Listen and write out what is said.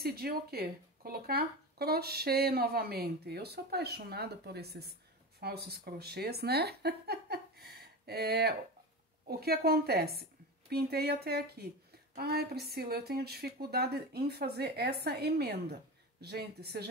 Decidi o quê? Colocar crochê novamente. Eu sou apaixonada por esses falsos crochês, né? O que acontece? Pintei até aqui. Ai, Priscila, eu tenho dificuldade em fazer essa emenda. Gente, se a